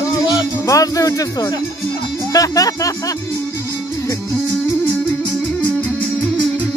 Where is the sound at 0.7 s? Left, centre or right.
Left.